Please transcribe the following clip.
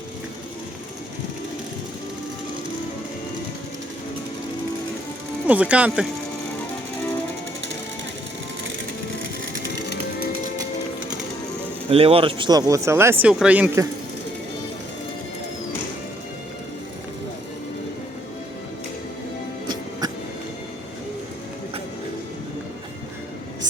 Музиканти. Ліворуч пішла вулиця Лесі Українки.